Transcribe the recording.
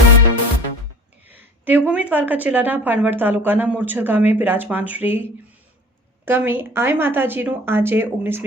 દેવભૂમિ દ્વારકા જિલ્લાના ભાણવડ તાલુકાના મોરઝર ગામે બિરાજમાન શ્રી કમી આઈ માતાજીનું આજે 19મી.